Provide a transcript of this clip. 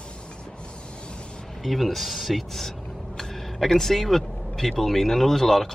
Even the seats. I can see what people mean. I know there's a lot of